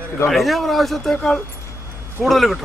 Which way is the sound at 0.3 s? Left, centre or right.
Centre.